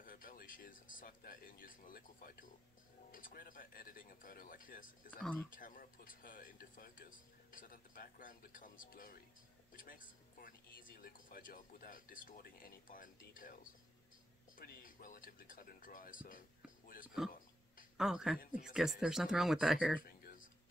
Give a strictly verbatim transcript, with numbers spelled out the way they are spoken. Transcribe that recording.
Her belly, she's sucked that in using the liquify tool. What's great about editing a photo like this is that Oh. the camera puts her into focus so that the background becomes blurry, which makes for an easy liquify job without distorting any fine details. Pretty relatively cut and dry, so we'll just move on. Oh, okay. I guess there's nothing wrong with that hair. Fingers.